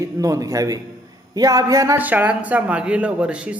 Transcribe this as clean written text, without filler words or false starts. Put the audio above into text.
नोंद घ्यावी. या अभियानात शाळांचा मागील वर्षी.